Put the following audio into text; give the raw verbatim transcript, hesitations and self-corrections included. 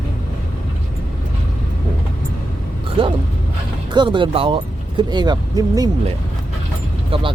โอ้ เครื่อง เครื่องเดินเบาขึ้นเองแบบนิ่มๆเลย กำลัง